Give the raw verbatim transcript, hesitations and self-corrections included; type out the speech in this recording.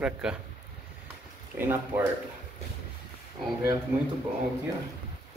Pra cá. Bem na porta. É um vento muito bom aqui, ó.